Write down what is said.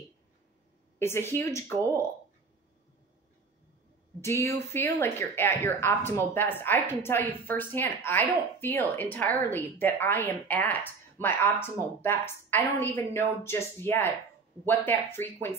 is a huge goal. Do you feel like you're at your optimal best? I can tell you firsthand, I don't feel entirely that I am at my optimal best. I don't even know just yet what that frequency